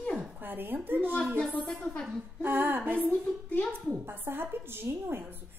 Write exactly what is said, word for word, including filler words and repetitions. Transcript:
quarenta dias. Nossa, Já tô até cansadinho. Ah, mas é muito tempo. Passa rapidinho, Enzo.